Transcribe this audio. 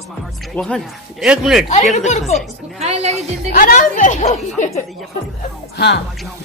वहाँ एक मिनट। अरे रुको रुको, खाए लगी जिंदगी। आराम से। हाँ।